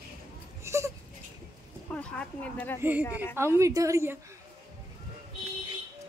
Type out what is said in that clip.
और हाथ में दर्द हो जा रहा है। अम्मी डर गया।